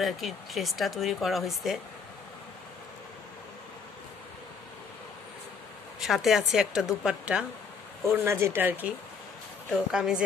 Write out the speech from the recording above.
আর কি ড্রেসটা তৈরি করা হয়েছে। সাথে আছে একটা দুপাট্টা, ওড়না যেটা আর কি। তো কামিজের।